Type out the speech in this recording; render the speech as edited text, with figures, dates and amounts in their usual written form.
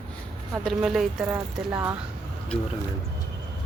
ಅದ್ರ ಮೇಲೆ ಈ ಥರ ಅದೆಲ್ಲ. ಜೋರಾಗಿ ಹೇಳು.